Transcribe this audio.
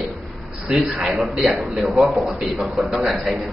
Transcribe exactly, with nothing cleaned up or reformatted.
ซื้อขายรถได้อย่างรวดเร็วเพราะว่าปกติบางคนต้องการใช้เงิน